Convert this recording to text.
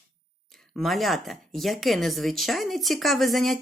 Малята, яке незвичайне цікаве заняття.